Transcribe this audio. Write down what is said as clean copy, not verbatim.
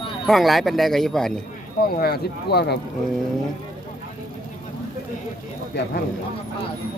ห้องหลายปันใดกับอีพ่อนี่ ห้อง50กว่าครับ อืม 8,000